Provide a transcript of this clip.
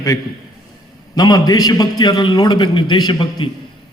ಬೇಕು. ನಮ್ಮ ದೇಶಭಕ್ತಿ ಅದರಲ್ಲಿ ನೋಡಬೇಕು ನೀವು, ದೇಶಭಕ್ತಿ.